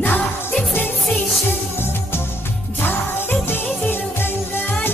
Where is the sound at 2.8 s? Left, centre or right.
Left.